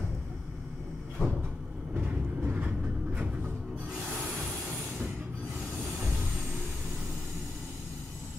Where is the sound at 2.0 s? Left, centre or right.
Right.